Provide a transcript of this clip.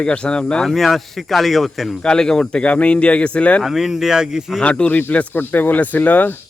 থেকে আসছেন আপনি? আমি আসছি কালিকাপুর থেকে। কালিকাপুর থেকে। আপনি ইন্ডিয়া গেছিলেন? আমি ইন্ডিয়া গেছি। হাঁটু রিপ্লেস করতে বলেছিল।